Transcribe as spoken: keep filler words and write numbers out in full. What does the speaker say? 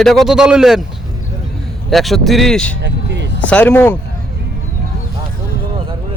এটা কত দল হইলেন? একশো তিরিশ, চার মন।